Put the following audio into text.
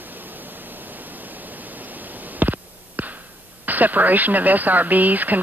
Separation of SRBs.